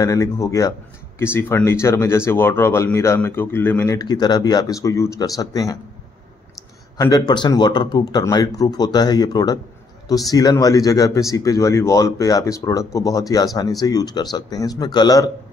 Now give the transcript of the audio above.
Panelling हो गया, किसी फर्नीचर में जैसे वार्डरोब, अलमीरा में, क्योंकि लेमिनेट की तरह भी आप इसको यूज कर सकते हैं। 100% water proof, termite proof होता है ये प्रोडक्ट। तो सीलन वाली जगह पे, सीपेज वाली वॉल पे आप इस प्रोडक्ट को बहुत ही आसानी से यूज कर सकते हैं। इसमें कलर